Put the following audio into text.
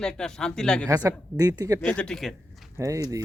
একটা শান্তি লাগে। হ্যাঁ স্যার, দি টিকিট। এই তো টিকিট। এই।